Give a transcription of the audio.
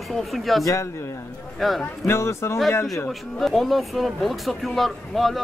Olsun gelsin. Gel diyor yani. Yani. Ne olursan ol gel Her köşe diyor. başında ondan sonra balık satıyorlar. Mahalle.